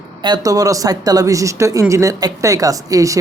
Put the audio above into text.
এত বড় চারতলা বিশিষ্ট ইঞ্জিনের একটাই কাজ, এই।